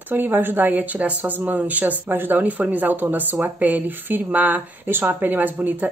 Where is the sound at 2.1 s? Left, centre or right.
Right.